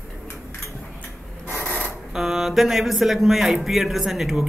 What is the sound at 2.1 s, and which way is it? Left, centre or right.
Speech, centre.